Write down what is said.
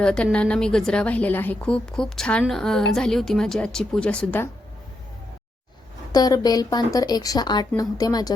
त्यांना ना मी गजरा वाहिलेला आहे. खूप खूप छान झाली होती माझी आजची पूजासुद्धा. तर बेलपान तर 108 नव्हते माझ्या.